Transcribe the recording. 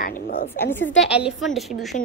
Animals. And this is the elephant distribution.